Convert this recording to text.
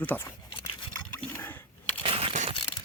Тапку.